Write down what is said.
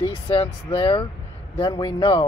Desense there, then we know